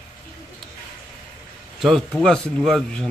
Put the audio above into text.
저 부가스 누가 주셨?